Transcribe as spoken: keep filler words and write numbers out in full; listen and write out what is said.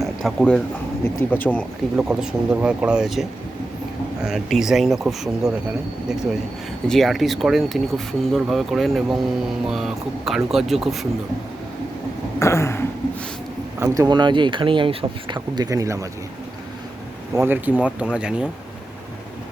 ঠাকুরের দেখতেই পাচ্ছ মাটিগুলো কত সুন্দরভাবে করা হয়েছে, ডিজাইনও খুব সুন্দর এখানে দেখতে পাচ্ছি। যে আর্টিস্ট করেন তিনি খুব সুন্দরভাবে করেন এবং খুব কারুকার্য খুব সুন্দর। আমি তো মনে হয় যে এখানেই আমি সব ঠাকুর দেখে নিলাম আজকে। তোমাদের কি মত তোমরা জানিও।